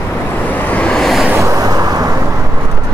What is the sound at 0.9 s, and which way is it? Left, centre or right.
Vehicle, centre.